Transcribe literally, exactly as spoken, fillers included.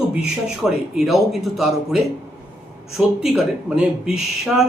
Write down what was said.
বিশ্বাস করে, এরাও কিন্তু তার উপরে সত্যিকারের মানে বিশ্বাস।